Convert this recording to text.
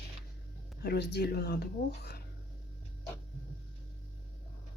Розділю на двох.